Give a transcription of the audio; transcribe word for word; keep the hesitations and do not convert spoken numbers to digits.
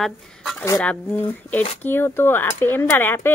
अगर आप ऐड किए हो तो आप एम दाड़े।